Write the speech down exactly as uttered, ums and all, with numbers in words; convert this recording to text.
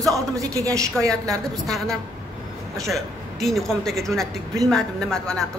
Bizni oldimizga kelgan shikoyatlarni biz tag'in ham o'sha diniy qo'mitaga jo'natdik. Bilmadim, nima deb anaqa.